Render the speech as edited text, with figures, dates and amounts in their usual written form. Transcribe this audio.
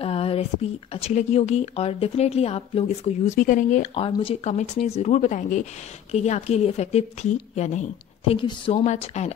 Recipe अच्छी लगी होगी और डेफिनेटली आप लोग इसको यूज़ भी करेंगे और मुझे कमेंट्स में ज़रूर बताएंगे कि ये आपके लिए इफ़ेक्टिव थी या नहीं। Thank you so much and।